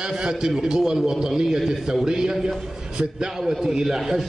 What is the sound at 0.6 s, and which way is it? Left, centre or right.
A man's voice, centre.